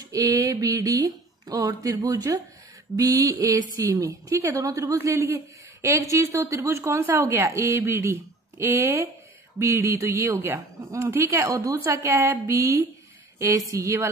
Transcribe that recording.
ABD और त्रिभुज BAC में, ठीक है, दोनों त्रिभुज ले लिए। एक चीज तो त्रिभुज कौन सा हो गया, ABD, ABD, तो ये हो गया, ठीक है। और दूसरा क्या है, BAC, ये वाला।